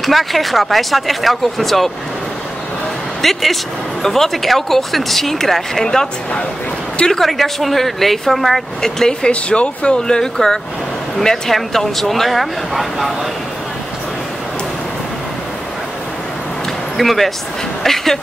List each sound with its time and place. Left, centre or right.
0.0 s speech: centre
3.2 s speech: centre
7.1 s speech: centre
8.8 s speech: centre
9.3 s speech: left
9.9 s speech: centre
16.9 s speech: centre